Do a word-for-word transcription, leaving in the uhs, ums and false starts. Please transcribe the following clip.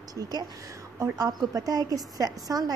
ठीक है। और आपको पता है कि सनलाइट।